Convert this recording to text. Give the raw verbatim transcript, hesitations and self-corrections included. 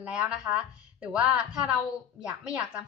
แล้วนะคะ หรือว่าถ้าเราอยากไม่อยากจำ